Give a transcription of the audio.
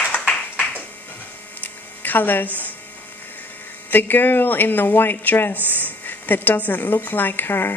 Colors. The girl in the white dress that doesn't look like her.